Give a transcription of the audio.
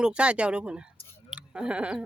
ลูกชายเจ้าดูพุ่นน่ะ